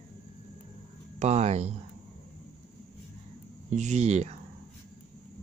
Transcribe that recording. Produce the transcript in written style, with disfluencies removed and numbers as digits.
拜月。